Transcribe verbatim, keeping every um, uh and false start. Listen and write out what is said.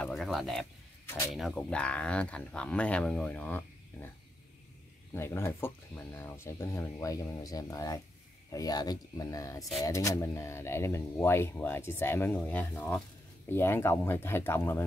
Và rất là đẹp. Thì nó cũng đã thành phẩm ha mọi người. Nó nè, này nó hơi phức thì mình sẽ tiến hành mình quay cho mọi người xem ở đây. Thì cái mình sẽ tiến hành mình để để mình quay và chia sẻ với mọi người ha. Nó cái dáng cong hay hay cong là mọi.